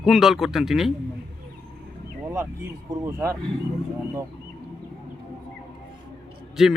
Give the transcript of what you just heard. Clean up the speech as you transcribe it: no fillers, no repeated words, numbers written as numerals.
কোন দল করতেন তিনি? বল আর কি করবো স্যার, এখন তো। যে।